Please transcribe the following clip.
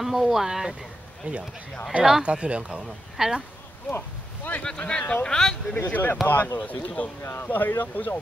毛啊，一樣。係咯。家駒兩球啊嘛。係咯。你追唔翻噶啦，小傑都。咪係咯，好彩我。